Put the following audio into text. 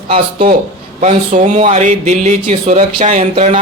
असतो. पण सोमवारी दिल्लीची सुरक्षा यंत्रणा.